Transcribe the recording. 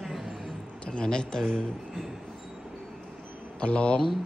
ចឹងថ្ងៃនេះទៅប្រឡង។